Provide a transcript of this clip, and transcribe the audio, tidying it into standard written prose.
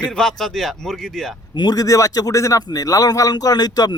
বাচ্চা দিয়া, মুরগি দিয়া। মুরগি দিয়ে বাচ্চা ফুটেছেন আপনি, লালন পালন করেন এই তো আপনি।